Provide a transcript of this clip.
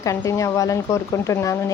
Continue అవ్వాలని కోరుకుంటున్నాను.